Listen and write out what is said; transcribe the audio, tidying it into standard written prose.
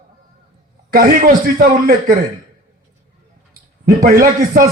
काही गोष्टीचा उल्लेख करेन. मी पहिला किस्सा.